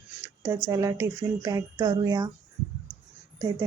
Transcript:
तर चला, tiffin pack करूया. तर इथे.